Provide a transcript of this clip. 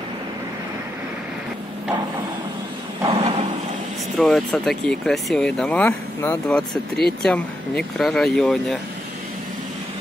Строятся такие красивые дома на 23-м микрорайоне.